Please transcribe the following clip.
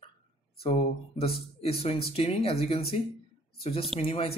So this is showing streaming, as you can see. So just minimize.